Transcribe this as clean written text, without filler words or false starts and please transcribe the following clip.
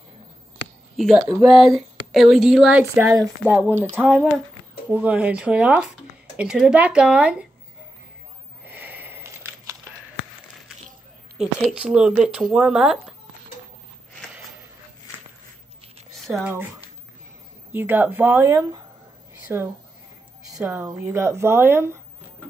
You got the red LED lights, that one the timer. We'll go ahead and turn it off and turn it back on. It takes a little bit to warm up. So you got volume. So you got volume.